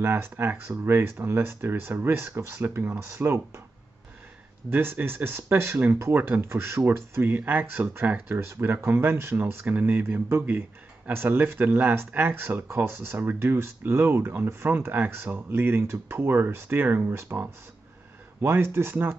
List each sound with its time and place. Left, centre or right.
0.0 s speech: right
4.6 s speech: right